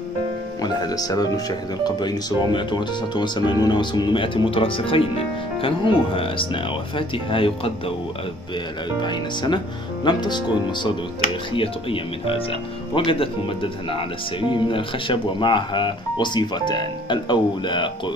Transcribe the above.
ولهذا السبب نشاهد القبرين 789 و800 متلاصقين. كان عمرها أثناء وفاتها يقدر ب40 سنة. لم تذكر المصادر التاريخية أي من هذا. وجدت ممددة على السرير من الخشب ومعها وصيفتان، الأولى.